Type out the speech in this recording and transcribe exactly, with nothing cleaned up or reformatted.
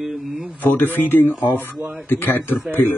for the feeding of the caterpillars.